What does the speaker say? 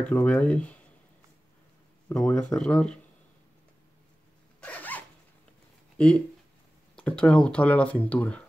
Que lo veáis, lo voy a cerrar. Y esto es ajustable a la cintura.